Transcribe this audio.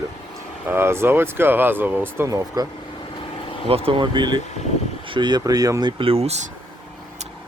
Заводська газова установка в автомобілі, що є приємний плюс.